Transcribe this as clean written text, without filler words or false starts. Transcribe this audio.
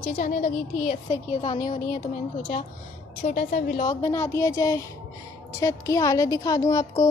नीचे जाने लगी थी, असर की अज़ानें हो रही हैं, तो मैंने सोचा छोटा सा व्लॉग बना दिया जाए, छत की हालत दिखा दूँ आपको।